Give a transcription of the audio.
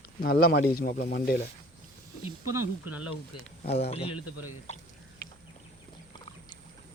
நல்லா மாட்டிக்கிச்சு மாப்பிள்ள மண்டையில். இப்போ தான் ஹூக்கு, நல்ல ஹூக்கு. அதான். வெளியில் இழுத்த பிறகு.